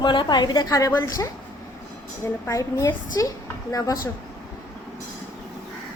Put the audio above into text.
মানা পাইপ দিয়ে খাবে বলছে, এই জন্য পাইপ নিয়ে এসছি। না বসো।